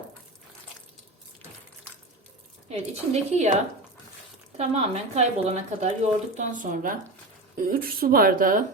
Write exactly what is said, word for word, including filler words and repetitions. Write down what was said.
Evet, içindeki yağ tamamen kaybolana kadar yoğurduktan sonra üç su bardağı.